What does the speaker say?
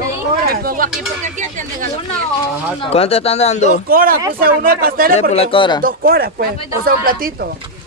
Me pongo aquí porque aquí atienden a los ¿Cuánto están dando? Dos coras, puse uno de pasteles. Tres por la cora. Dos coras, pues. O sea, un platito.